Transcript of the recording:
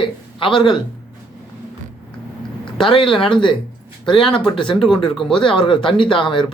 அவர்கள் தரையில் நடந்து பிரயாணப்பட்டு சென்று கொண்டிருக்கும் போது அவர்கள் தண்ணி தாகம் ஏற்பட்டு.